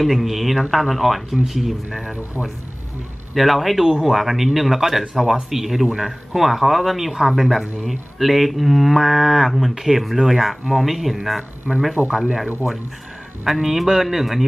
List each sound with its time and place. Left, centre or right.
0.0 s speech: centre
3.3 s speech: centre
12.1 s speech: centre
13.4 s speech: centre